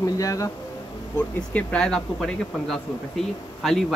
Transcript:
मिल जाएगा। और इसके प्राइस आपको पड़ेगा 1500 रुपये, सही है। खाली।